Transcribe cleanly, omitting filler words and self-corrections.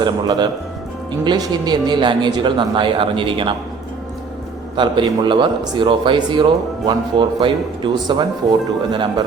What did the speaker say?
അവസരമുള്ളത്. English, Hindi എന്നീ ലാംഗ്വേജുകൾ നന്നായി അറിഞ്ഞിരിക്കണം. താല്പര്യമുള്ളവർ 0501452742 എന്ന നമ്പറിൽ.